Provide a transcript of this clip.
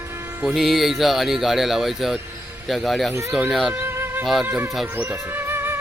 कोणीही यायचं आणि गाड्या लावायचं, त्या गाड्या हुसकवण्यात फार दमछाक होत असत.